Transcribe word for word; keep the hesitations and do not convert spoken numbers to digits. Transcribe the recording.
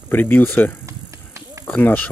Прибился к нашему.